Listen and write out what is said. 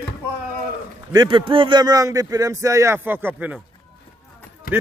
Dippy, prove them wrong, Dippy. Them say yeah, fuck up, you know.